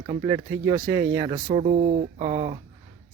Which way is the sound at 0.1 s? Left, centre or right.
Centre.